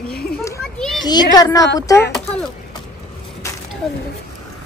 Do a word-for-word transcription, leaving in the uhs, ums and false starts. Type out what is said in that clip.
की करना पुत्त?